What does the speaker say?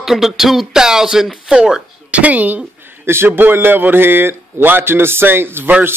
Welcome to 2014. It's your boy Levelhead watching the Saints versus.